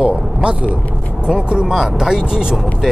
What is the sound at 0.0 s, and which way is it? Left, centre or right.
Vehicle, right.